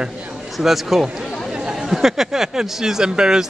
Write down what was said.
So that's cool. And she's embarrassed.